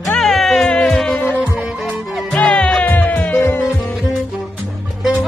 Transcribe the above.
Hey! Hey!